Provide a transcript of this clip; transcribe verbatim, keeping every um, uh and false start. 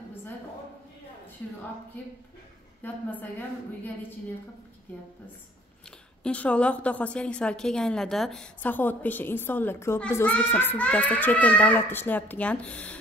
Biza shu olib kelib yotmasak ham uyga лечение qilib ketyapmiz. Inshaalloh, Xudo xohlasa, yangi safar kelganlarda saxovatpesha insonlar ko'p. Biz O'zbekiston Respublikasida, chet el davlatda ishlayaptigan.